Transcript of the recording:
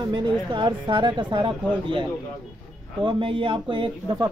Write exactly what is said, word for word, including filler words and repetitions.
मैंने इसका अर्ज़ सारा का सारा खोल दिया है, तो मैं ये आपको एक दफ़ा।